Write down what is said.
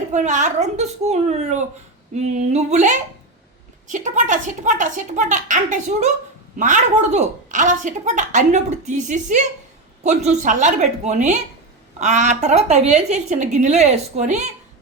ఆ 2 స్పూన్లు నువ్వులే చిట్టపట చిట్టపట చిట్టపట అంటే చూడు, మాడకూడదు. అలా చిట్టపట అన్నప్పుడు తీసేసి కొంచెం చల్లారి పెట్టుకొని ఆ తర్వాత అవి ఏం చేసి చిన్న గిన్నెలో వేసుకొని.